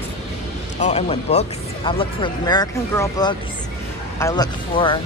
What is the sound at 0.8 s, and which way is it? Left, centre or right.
Speech, centre.